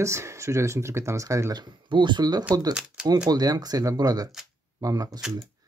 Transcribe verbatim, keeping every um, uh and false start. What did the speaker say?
Shu joyda tushuntirib ketamiz, qaranglar. Bu usulda xuddi o'ng qo'lda ham qilsanglar bo'ladi. Mana bunaqa usulda.